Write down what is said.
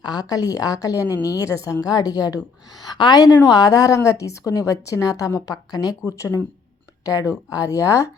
ఆకలి ఆకలి అని నీరసంగా అడిగాడు. ఆయనను ఆధారంగా తీసుకుని వచ్చిన తమ పక్కనే కూర్చుని పెట్టాడు. ఆర్యా!